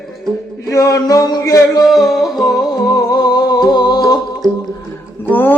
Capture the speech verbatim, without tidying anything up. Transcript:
জনম গেল।